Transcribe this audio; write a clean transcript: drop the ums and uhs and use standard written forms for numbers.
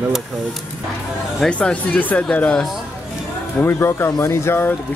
Vanilla Coke. Next time she just said that when we broke our money jar, we